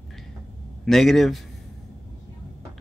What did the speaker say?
Negative.